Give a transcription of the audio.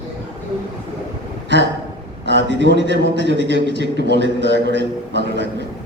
হ্যাঁ, দিদিমণিদের মধ্যে যদি কেউ কিছু একটু বলেন দয়া করে, ভালো লাগবে।